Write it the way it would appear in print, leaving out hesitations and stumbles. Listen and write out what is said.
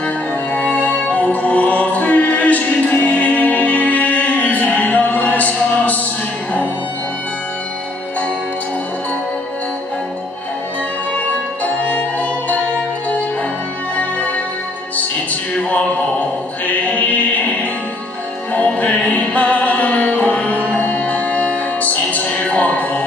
Au courant fugitif, il adressa ces mots. Si tu vois mon pays malheureux, si tu vois mon